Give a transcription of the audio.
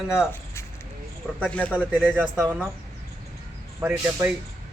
కృతజ్ఞతలు తెలియజేస్తా ఉన్నాం. మరి 70